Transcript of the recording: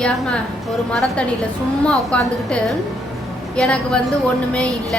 ஒரு மரத்தடியில் சும்மா உட்காந்துக்கிட்டு எனக்கு வந்து ஒன்றுமே இல்லை.